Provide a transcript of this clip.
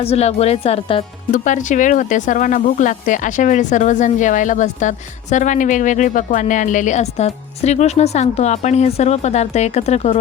बाजूला गुरे चारतात. दुपारची वेळ होते, सर्वांना भूक लागते. अशा वेळी सर्वजण जेवायला बसतात. सर्वांनी वेगवेगळी पक्वान्ने आणलेली असतात. श्रीकृष्ण सांगतो, आपण हे सर्व पदार्थ एकत्र करू.